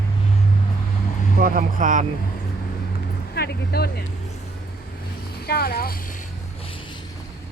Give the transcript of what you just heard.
ก็ทำคาน ขาดอีกกี่ต้นเนี่ย9แล้ว